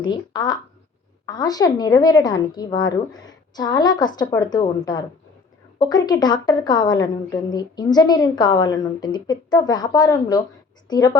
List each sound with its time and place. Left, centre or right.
0.0 s a woman's voice: centre